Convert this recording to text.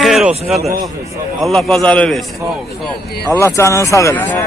Xeyir olsun qardaş. Allah bazarı versin. Sağ ol, sağ ol. Allah canını sağ eləsin.